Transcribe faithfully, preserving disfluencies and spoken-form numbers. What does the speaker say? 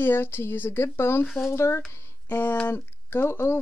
To use a good bone folder and go over.